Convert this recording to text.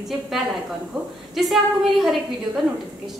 दीजिए bell icon को, जिससे आपको मेरी हर एक वीडियो का नोटिफिकेशन।